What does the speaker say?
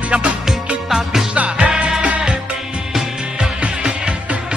Yang penting kita bisa happy.